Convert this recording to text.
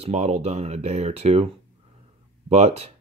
Model done in a day or two, but